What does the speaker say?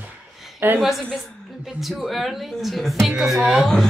And it was a bit too early to think of all.